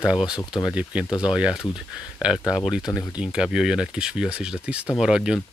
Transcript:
Tával szoktam egyébként az alját úgy eltávolítani, hogy inkább jöjjön egy kis viasz is, de tiszta maradjon.